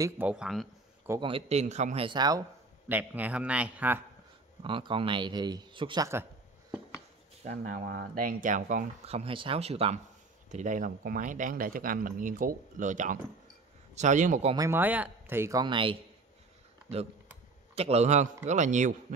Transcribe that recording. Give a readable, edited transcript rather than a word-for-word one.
Tiết bộ phận của con Stihl 026 đẹp ngày hôm nay ha. Đó, con này thì xuất sắc rồi. Các anh nào mà đang chào con 026 siêu tầm thì đây là một con máy đáng để cho các anh mình nghiên cứu lựa chọn. So với một con máy mới á, thì con này được chất lượng hơn rất là nhiều.